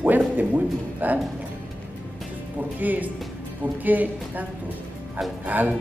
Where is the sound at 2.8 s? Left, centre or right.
Right.